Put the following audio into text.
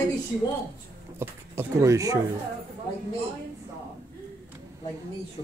Maybe she won't. Открой еще его. Like me. Like me, she'll.